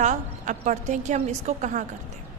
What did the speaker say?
अब पढ़ते हैं कि हम इसको कहाँ करते हैं।